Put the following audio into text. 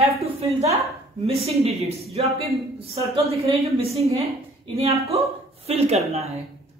Have to fill the missing digits. जो आपके circle दिख रहे हैं जो मिसिंग हैं, इन्हें आपको फिल करना है।